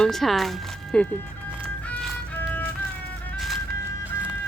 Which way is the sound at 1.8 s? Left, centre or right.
Centre.